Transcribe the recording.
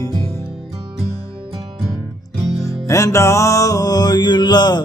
And all your love.